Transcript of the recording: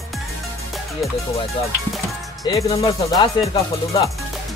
ये देखो भाई साहब, एक नंबर सरदार शहर का फलूदा।